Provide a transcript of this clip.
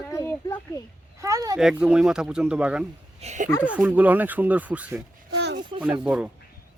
একদম ওই মাথা পর্যন্ত বাগান, কিন্তু ফুলগুলো অনেক সুন্দর ফুটছে, অনেক বড়।